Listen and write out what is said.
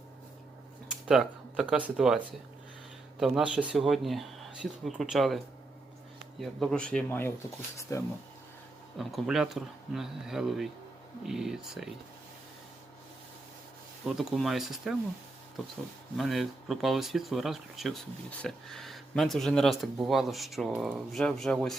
Так, така ситуація. Та в нас ще сьогодні світло виключали. Добре, що я маю таку систему. Акумулятор на геловий і цей. Отаку маю систему. Тобто в мене пропало світло, раз включив собі і все. У мене це вже не раз так бувало, що вже ось.